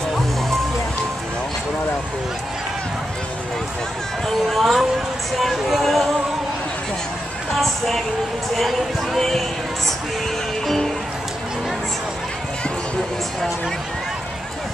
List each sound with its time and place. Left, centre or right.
4.3 s speech: centre
7.5 s speech: centre